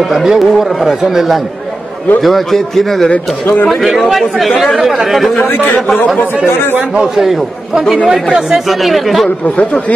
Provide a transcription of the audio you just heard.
También hubo reparación del daño. Yo aquí tiene derecho. Don Enrique, los opositores, no sé, hijo. Continúa el proceso en libertad. El proceso sí.